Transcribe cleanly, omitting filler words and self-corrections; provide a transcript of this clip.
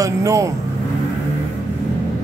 Non.